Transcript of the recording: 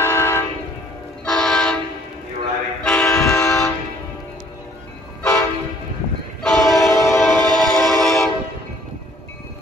The arriving.